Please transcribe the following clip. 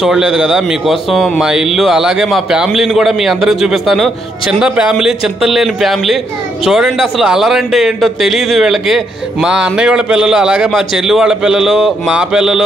చూడలేదు కదా, మీకోసం మా ఇల్లు అలాగే మా ఫ్యామిలీని కూడా మీ అందరికీ చూపిస్తాను. చిన్న ఫ్యామిలీ, చింతలేని ఫ్యామిలీ. చూడండి, అసలు అల్లరంటే ఏంటో తెలియదు వీళ్ళకి. మా అన్నయ్య వాళ్ళ పిల్లలు, అలాగే మా చెల్లి వాళ్ళ పిల్లలు, మా పిల్లలు.